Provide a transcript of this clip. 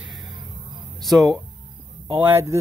So I'll add to this.